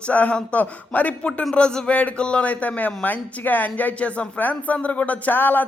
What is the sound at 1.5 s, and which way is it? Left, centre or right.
Speech, centre.